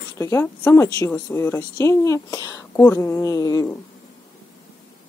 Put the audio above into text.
Что я замочила свое растение, корни.